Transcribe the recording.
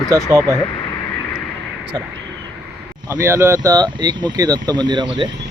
पुढचा स्टॉप आहे. चला, आम्ही आलो आता एकमुखी दत्त मंदिरामध्ये.